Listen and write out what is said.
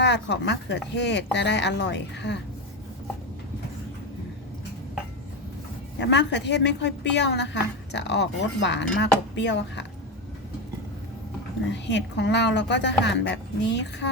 าติของมะเขือเทศจะได้อร่อยค่ะ แต่มะเขือเทศไม่ค่อยเปรี้ยวนะคะ จะออกรสหวานมากกว่าเปรี้ยวค่ะ เห็ดของเราเราก็จะหั่นแบบนี้ค่ะ